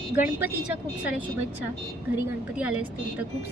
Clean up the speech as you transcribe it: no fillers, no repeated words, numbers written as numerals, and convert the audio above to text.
गणपतीच्या खूप साऱ्या शुभेच्छा. घरी गणपती आले असतील तर खूप.